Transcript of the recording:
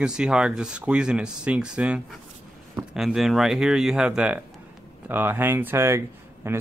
You can see how I just squeeze and it sinks in. And then right here you have that hang tag, and it